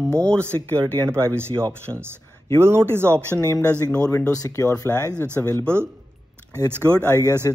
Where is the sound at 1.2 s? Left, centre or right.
Right.